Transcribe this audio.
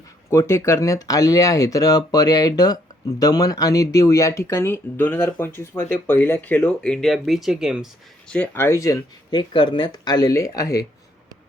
कोठे करण्यात आलेले आहे? तर पर्याय ड, दमन आणि दीव या ठिकाणी 2025मध्ये पहिल्या खेलो इंडिया बीच गेम्सचे आयोजन हे करण्यात आलेले आहे.